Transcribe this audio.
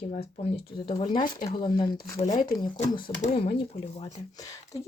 Вас повністю задовольнять, і головне, не дозволяйте нікому собою маніпулювати. Тоді